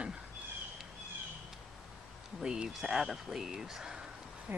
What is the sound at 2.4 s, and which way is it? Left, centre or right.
Speech, centre.